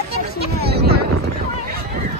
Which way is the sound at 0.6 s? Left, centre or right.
Right.